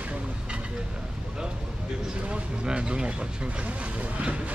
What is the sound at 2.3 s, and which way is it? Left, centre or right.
Speech, right.